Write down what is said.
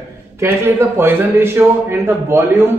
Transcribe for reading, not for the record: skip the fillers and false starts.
Calculate the Poisson ratio and the volume.